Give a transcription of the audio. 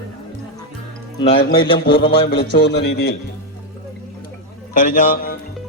നൈർമല്യം പൂർണ്ണമായും വിളിച്ചോതുന്ന രീതിയിൽ കഴിഞ്ഞ